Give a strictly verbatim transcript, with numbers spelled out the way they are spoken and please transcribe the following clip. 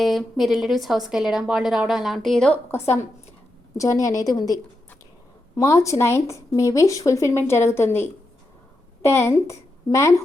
మీ relatives హౌస్కి వెళ్ళడం, వాళ్ళు రావడం, అలాంటి ఏదో ఒక సమ్ జర్నీ అనేది ఉంది. మార్చ్ నైన్త్ మీ విష్ ఫుల్ఫిల్మెంట్ జరుగుతుంది. Tenth man.